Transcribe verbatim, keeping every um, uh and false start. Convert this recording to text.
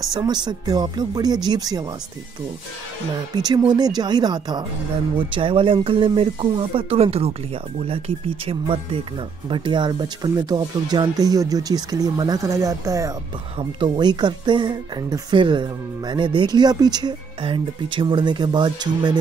समझ सकते हो आप लोग, बड़ी अजीब सी आवाज़ थी। तो मैं पीछे मुड़ने जा ही रहा था, then वो चाय वाले अंकल ने मेरे को वहाँ पर तुरंत रोक लिया, बोला कि पीछे मत देखना। बट यार बचपन में तो आप लोग जानते ही हो, जो चीज़ के लिए मना करा जाता है अब हम तो वही करते हैं। एंड फिर मैंने देख लिया पीछे, एंड पीछे मुड़ने के बाद जो मैंने।